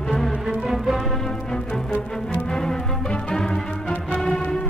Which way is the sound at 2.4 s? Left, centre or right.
Centre.